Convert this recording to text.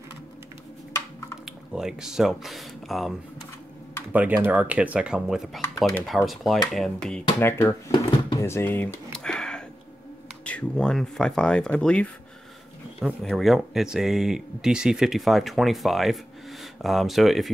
Like so. But again, there are kits that come with a plug-in power supply, and the connector is a 2155, I believe. Oh, here we go. It's a DC5525. So if you